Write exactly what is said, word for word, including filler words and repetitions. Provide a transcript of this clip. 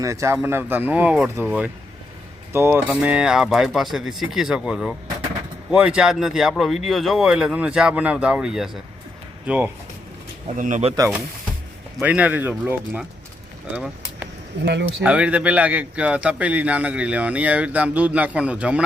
અને ચા બનાવતા ન આવડતું હોય તો તમે આ ભાઈ પાસેથી શીખી શકો છો. કોઈ ચાર્જ નથી. આપણો વિડીયો જોવો એટલે તમને ચા બનાવતા આવડી જશે. જો, આ તમને બતાવું, બન્યા રહેજો બ્લોગમાં, બરાબર? આવી રીતે પહેલાં કંઈક તપેલી નાનકડી લેવાની, આવી રીતે આમ દૂધ નાખવાનું જમણા.